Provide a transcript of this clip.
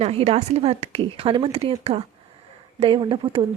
ఈ రాశుల వారికి హనుమంతుని యొక్క దయ ఉండబోతుంది.